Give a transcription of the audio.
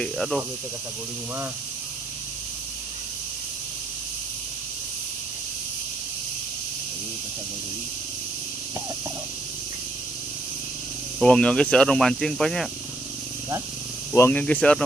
Aduh. Kami teh ka Saguling mah. Ini ka Saguling. Uangnya ge seueur nu mancing Pak nya. Kan? Uangnya ge seueur.